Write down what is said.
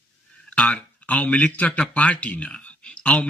আর আওয়ামী লীগ তো একটা পার্টি না। আওয়ামী